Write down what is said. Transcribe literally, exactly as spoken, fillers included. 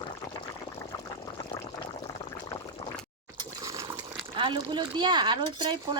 আলুগুলো দিয়ে আরও প্রায় পনেরো।